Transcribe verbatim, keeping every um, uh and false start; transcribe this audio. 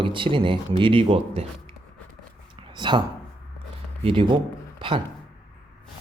칠이네. 그럼 일이고 어때? 사, 일이고 팔.